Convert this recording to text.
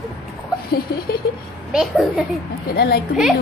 เบ้ เป็นอะไรก็ไม่รู้